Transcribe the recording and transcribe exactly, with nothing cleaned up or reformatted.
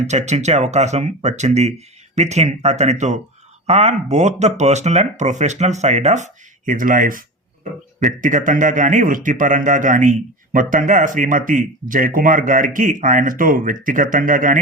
చర్చించే అవకాశం వచ్చింది. విత్ హిమ్, అతనితో, on both the personal and professional side of his life, వ్యక్తిగతంగా కానీ వృత్తిపరంగా కానీ. మొత్తంగా శ్రీమతి జయకుమార్ గారికి ఆయనతో వ్యక్తిగతంగా కానీ.